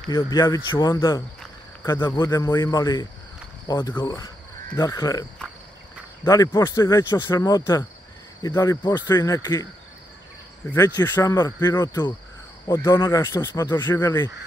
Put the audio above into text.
I objavit ću onda kada budemo imali odgovor. Dakle, da li postoji veća sramota i da li postoji neki veći šamar Pirotu od onoga što smo doživeli?